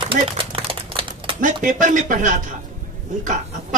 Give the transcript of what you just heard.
मैं पेपर में पढ़ रहा था, उनका अप्पा।